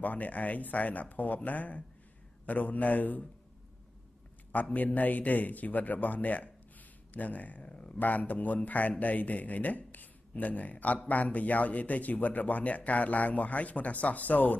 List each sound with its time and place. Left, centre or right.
0.0 s speech: left
4.7 s speech: left
7.6 s speech: left
8.0 s speech: left